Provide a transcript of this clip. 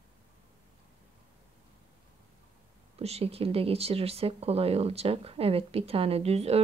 Bu şekilde geçirirsek kolay olacak. Evet, bir tane düz.